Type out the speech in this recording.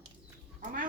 เอามา